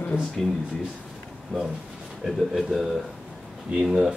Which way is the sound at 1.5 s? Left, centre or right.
Centre.